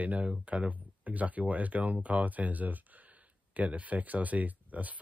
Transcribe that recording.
You know, kind of exactly what is going on with the car in terms of getting it fixed. Obviously, that's